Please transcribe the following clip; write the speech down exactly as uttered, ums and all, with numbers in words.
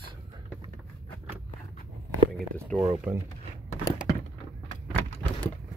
If I can get this door open.